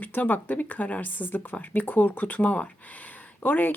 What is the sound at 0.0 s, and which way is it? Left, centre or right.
Speech, left.